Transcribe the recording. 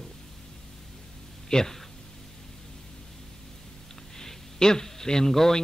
If. If in going